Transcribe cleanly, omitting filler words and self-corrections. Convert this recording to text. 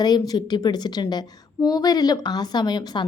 ചുറ്റിപ്പിടിച്ചിട്ടുണ്ട്. മൂവരിലും ആ സമയം.